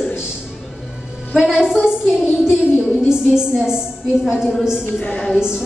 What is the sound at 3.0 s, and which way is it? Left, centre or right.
A woman's voice, centre.